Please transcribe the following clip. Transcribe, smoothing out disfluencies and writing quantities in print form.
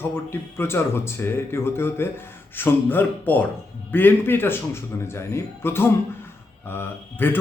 খবরটি প্রচার হচ্ছে, এটি হতে হতে সন্ধ্যার পর বিএনপি এটা সংশোধনে যায়নি। প্রথম ভেটু।